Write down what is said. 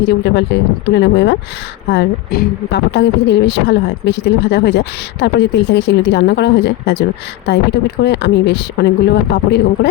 ভেজে উল্টে পাল্টে তুলে নেবো এবার। আর পাঁপড়টা আগে ভেজে নিলে বেশ ভালো হয়, বেশি তেলে ভাজা হয়ে যায়, তারপর যে তেল থাকে সেগুলো দিয়ে রান্না করা হয়ে যায়, তার জন্য। তাই পিটো পিট করে আমি বেশ অনেকগুলো পাঁপড় এরকম করে।